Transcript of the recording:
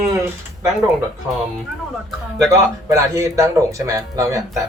ดั้งโด่ง .com ดั้งโด่ง .com แล้วก็เวลาที่ดั้งโด่งใช่ไหมเราเนี่ยแต่